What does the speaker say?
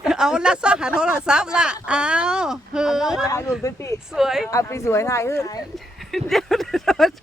เอาละ ซอกหาโทรศัพท์ละ เอา เฮ้อ ถ่ายรูปด้วยปี้ สวย เอาปี้สวยถ่ายหื้อ เดี๋ยว